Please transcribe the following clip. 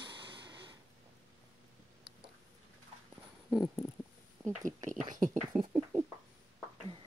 It's a baby.